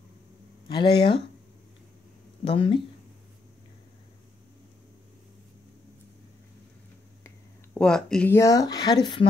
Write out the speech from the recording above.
عليها ضمة، والياء حرف.